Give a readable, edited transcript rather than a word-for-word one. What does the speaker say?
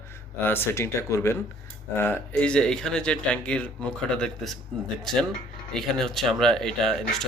সেটিংটা করবেন। এই যে এখানে যে ট্যাঙ্কির মুখটা দেখছেন, এখানে হচ্ছে আমরা এটা ইনস্টল।